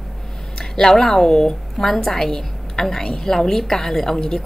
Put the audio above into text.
แล้วเรามั่นใจอันไหนเรารีบกาเลยเอางี้ดีกว่า